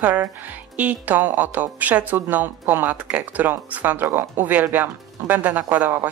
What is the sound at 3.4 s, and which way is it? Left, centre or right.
Speech, right.